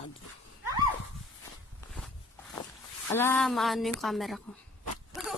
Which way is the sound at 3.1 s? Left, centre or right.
Centre.